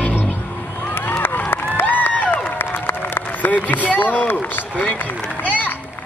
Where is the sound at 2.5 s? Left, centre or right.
Left.